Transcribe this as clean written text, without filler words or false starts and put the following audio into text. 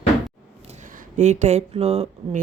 ఈ టైప్లో.